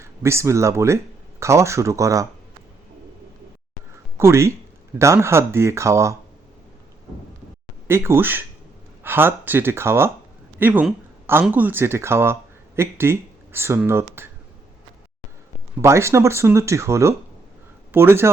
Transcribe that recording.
বিসমিল্লাহ বলে খাওয়া শুরু করা। 20, ডান হাত দিয়ে খাওয়া। 21, হাত চেটে খাওয়া এবং আঙ্গুল চেটে খাওয়া একটি সুন্নত। 22 নম্বর সুন্নতটি হল পড়ে যাওয়া।